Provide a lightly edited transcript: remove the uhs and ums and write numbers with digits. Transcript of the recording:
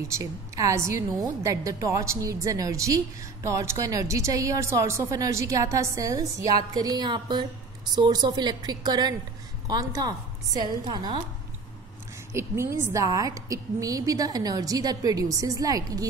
पीछे। As you know that the torch needs energy, torch को energy चाहिए और source of energy क्या था? सेल्स। याद करिए यहाँ पर source of electric current कौन था? सेल था ना। It means that it may be the energy that produces light. ये।